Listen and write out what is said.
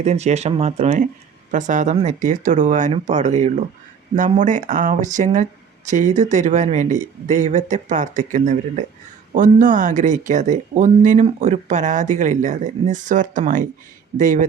ഇതിന് ശേഷം മാത്രമേ പ്രസാദം നെറ്റിയിൽ തൊടുവാനും പാടുകയുള്ളൂ. നമ്മുടെ ആവശ്യങ്ങൾ ചെയ്തു തരുവാൻ വേണ്ടി ദൈവത്തെ പ്രാർത്ഥിക്കുന്നവരുണ്ട്. ഒന്നും ആഗ്രഹിക്കാതെ, ഒന്നിനും ഒരു പരാതികളില്ലാതെ നിസ്വാർത്ഥമായി ദൈവ.